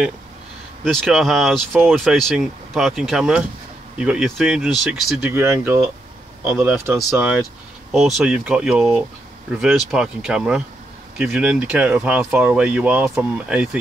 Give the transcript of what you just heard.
This car has forward facing parking camera. You've got your 360-degree angle on the left hand side. Also, you've got your reverse parking camera. Gives you an indicator of how far away you are from anything.